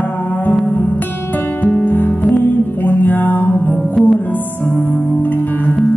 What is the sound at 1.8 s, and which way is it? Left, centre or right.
Music, left.